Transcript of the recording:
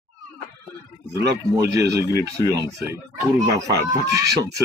Zlot Młodzieży Grypsującej. Kurwa fa 2000.